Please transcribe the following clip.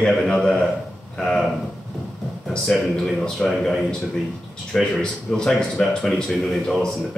We have another 7 million Australian going into the Treasuries. It'll take us to about $22 million in the